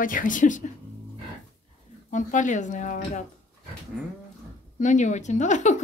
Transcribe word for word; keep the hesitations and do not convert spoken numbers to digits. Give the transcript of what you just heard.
Хочешь? Он полезный, говорят. Но не очень, да?